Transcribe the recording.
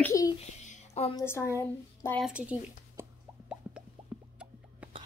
This time by FGTV.